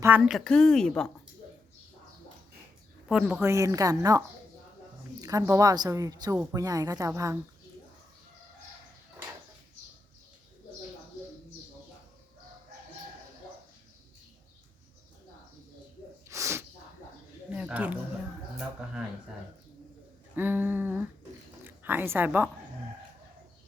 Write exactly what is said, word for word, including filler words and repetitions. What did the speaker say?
พันก็คืออยู่บ่ เพิ่นบ่เคยเห็นกันเนาะ คันบ่เว้าสู่สู่ผู้ใหญ่เขาเจ้าพัง แนวกิน เราก็หายใส่ อืม หายใส่บ่ อืม